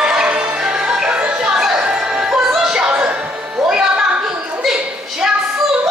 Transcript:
不是小人，不是小人，我要当英雄的，向师傅。